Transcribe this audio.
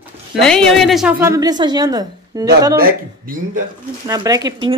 Nem eu ia deixar o Flávio abrir essa agenda. Da Black Binda. Na Black Pinda.